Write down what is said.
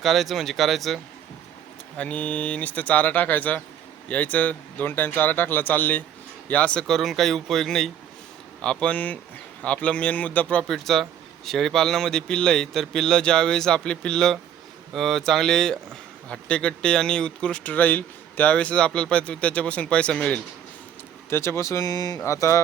करायचं म्हणजे करायचं आणि नुसतं चारा टाकायचा, यायचं, दोन टाईम चारा टाकला, चालले. या असं करून काही उपयोग नाही. आपण आपला मेन मुद्दा प्रॉफिटचा. शेळीपालनामध्ये पिल्लं आहे, तर पिल्लं ज्यावेळेस आपले पिल्लं चांगले हट्टेकट्टे आणि उत्कृष्ट राहील, त्यावेळेसच आपल्याला त्याच्यापासून पैसा मिळेल. त्याच्यापासून आता.